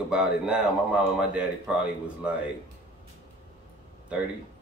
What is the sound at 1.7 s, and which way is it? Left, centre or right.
Speech, centre.